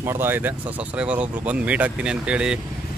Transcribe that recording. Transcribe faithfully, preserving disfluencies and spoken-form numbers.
ಮಾಡ್ತಾ ಇದ್ದೆ. So subscriber ಒಬ್ಬರು ಬಂದು ಮೀಟ್ ಆಗ್ತೀನಿ ಅಂತೇಳಿ.